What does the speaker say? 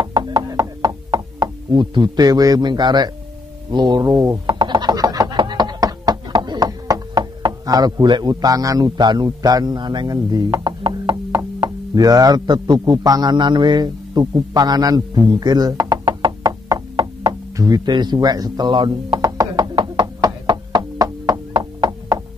Udute we ming karek loro. Arep golek utangan udan-udan aneh ngendi. Biar tetuku panganan we, tuku panganan bungkil. Duwite suwek setelon.